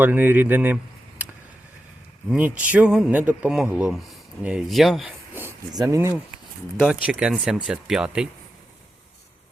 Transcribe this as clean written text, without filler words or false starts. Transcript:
Рідини. Нічого не допомогло. Я замінив датчик N75.